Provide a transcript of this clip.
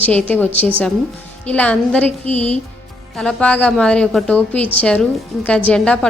అయితే వచ్చేసాము. ఇలా అందరికీ తలపాగా మాదిరి ఒక టోపీ ఇచ్చారు. ఇంకా జెండా.